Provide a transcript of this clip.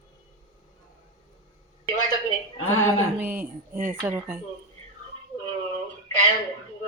वाटत नाही. तर मग आम्ही हे सर्व काही काय म्हणते?